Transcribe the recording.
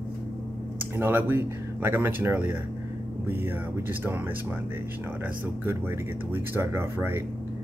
You know, like I mentioned earlier, we just don't miss Mondays. You know, that's a good way to get the week started off right.